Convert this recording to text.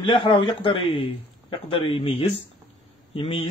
ملاح راهو يقدر يميز.